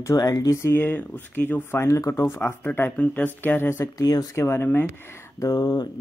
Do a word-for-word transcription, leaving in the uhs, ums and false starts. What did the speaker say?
जो L D C है उसकी जो final cut off after typing test क्या रह सकती है उसके बारे में। तो।